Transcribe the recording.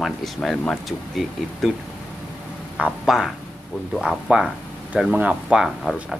Ismail Marzuki itu apa, untuk apa, dan mengapa harus